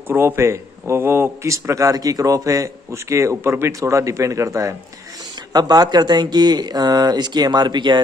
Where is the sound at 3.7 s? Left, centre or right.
Right.